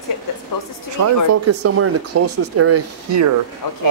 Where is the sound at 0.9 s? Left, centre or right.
Right.